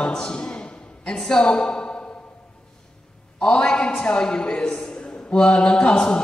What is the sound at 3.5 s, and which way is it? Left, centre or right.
A woman's voice, left.